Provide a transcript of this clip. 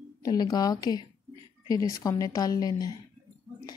तो लगा के फिर इसको हमने तल लेना है।